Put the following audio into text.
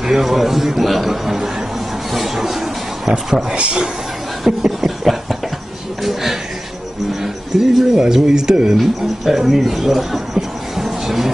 No. Half price. Did he realise what he's doing? Neither.